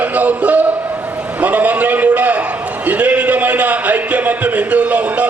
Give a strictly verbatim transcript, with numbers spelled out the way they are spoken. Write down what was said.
ఉందో మనమందరం కూడా ఇదే విధమైన ఐక్యమత్యం హిందువుల్లో ఉండాలి.